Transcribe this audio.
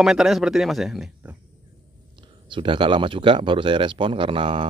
Komentarnya seperti ini Mas ya, nih. Tuh. Sudah agak lama juga baru saya respon karena